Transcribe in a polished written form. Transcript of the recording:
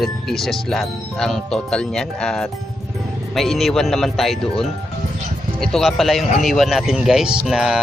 Pieces lahat ang total niyan at may iniwan naman tayo doon. Ito nga pala yung iniwan natin guys na.